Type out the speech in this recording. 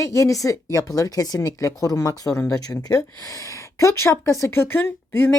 Yenisi yapılır kesinlikle, korunmak zorunda çünkü. Kök şapkası kökün büyüme